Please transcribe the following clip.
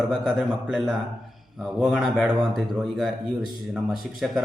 ಬರಬೇಕಾದ್ರೆ ಮಕ್ಕಳೆಲ್ಲ ಹೋಗೋಣ ಬೇಡವಾ ಅಂತಿದ್ರು. ಈಗ ಈ ನಮ್ಮ ಶಿಕ್ಷಕರ.